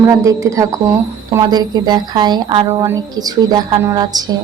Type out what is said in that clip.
তোমরা দেখতে থাকো, তোমাদেরকে দেখায় আরো অনেক কিছুই দেখানোর আছে।